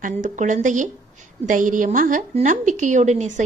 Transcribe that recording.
அன்பு குழந்தையே, தைரியமாக நம்பிக்கையோடு நீ.